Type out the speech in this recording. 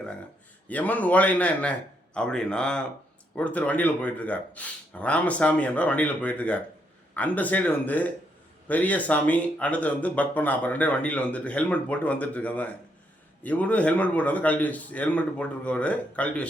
யமன் ஓலைன்னா என்ன அப்படின்னா, ஒருத்தர் வண்டியில் போயிட்டுருக்கார், ராமசாமி என்றார் வண்டியில் போயிட்டுருக்கார். அந்த சைடு வந்து பெரியசாமி, அடுத்து வந்து பத்மநாபன், ரெண்டே வண்டியில் வந்துட்டு ஹெல்மெட் போட்டு வந்துட்டு இருக்காங்க. இவரும் ஹெல்மெட் போட்டு வந்து கழட்டி வச்சு, ஹெல்மெட் போட்டிருக்கவர் கழட்டி.